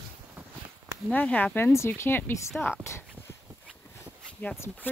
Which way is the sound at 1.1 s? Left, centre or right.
Left.